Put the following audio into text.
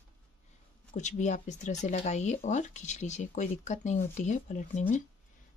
कुछ भी आप इस तरह से लगाइए और खींच लीजिए, कोई दिक्कत नहीं होती है पलटने में।